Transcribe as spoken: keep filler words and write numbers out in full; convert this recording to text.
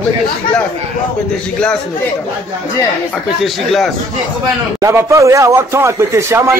Akpeteshie glass, akpeteshie glass no kita. Akpeteshie glass. Na papa wei a wɔtɔn akpeteshie ama.